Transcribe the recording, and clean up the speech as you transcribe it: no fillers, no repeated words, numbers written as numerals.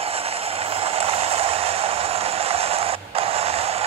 (no speech)